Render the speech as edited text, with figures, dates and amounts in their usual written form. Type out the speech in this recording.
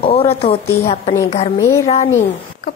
औरत होती है अपने घर में रानी।